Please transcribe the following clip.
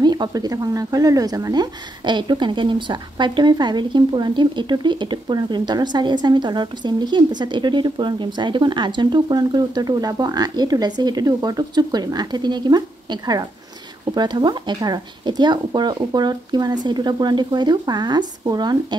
আমি অপ্ৰকৃত ভগ্নাংশলৈ লৈ যাওঁ। মানে এইটো কেনেকৈ নিম চোৱা, 5টো আমি 5 লিখিম, পূৰণ দিম, এইটো দি এইটোক পূৰণ কৰিম। তলৰ 4 আছে, আমি তলৰটো ছেইম লিখিম, পিছত এইটো দি এইটো পূৰণ কৰিম। 4 দুগুণ 8, যোনটো পূৰণ কৰি উত্তৰটো ওলাব 8 ওলাইছে, সেইটো দি ওপৰটোক যোগ কৰিম। 8 3 কিমান? 11। ওপৰত হ'ব 11। এতিয়া ওপৰত কিমান আছে সেই দুটা পূৰণ দেখুৱাই দিওঁ। 5 পূৰণ।